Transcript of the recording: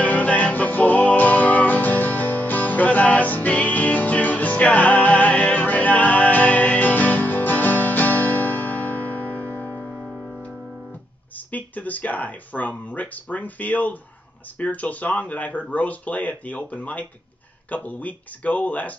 Than before, 'cause I speak to the sky every night. Speak to the Sky from Rick Springfield, a spiritual song that I heard Rose play at the open mic a couple of weeks ago last